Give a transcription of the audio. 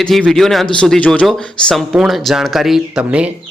તેથી વિડીયોને અંત સુધી જોજો, સંપૂર્ણ જાણકારી તમને.